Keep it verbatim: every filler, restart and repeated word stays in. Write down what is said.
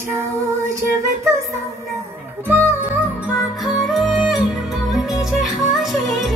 ଯେବେ ତୋ ସାମ୍ନାକୁ ମୋ ପାଖରେ ମୁଁ ନିଜେ ହାଜିର।